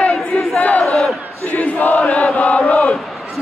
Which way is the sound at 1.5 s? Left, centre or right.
Left.